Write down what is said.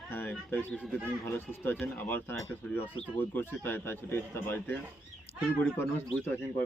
হ্যাঁ, তাই শিশুকে তিনি ভালো সুস্থ আছেন। আবার তার একটা শরীর অসুস্থ বোধ করছে, তাই তাই ছুটে এসেছে তার বাড়িতে। খুবই গরিব মানুষ, বুঝতে পারছেন।